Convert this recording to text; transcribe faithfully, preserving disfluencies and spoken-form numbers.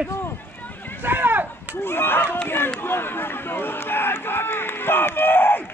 Strzelaj!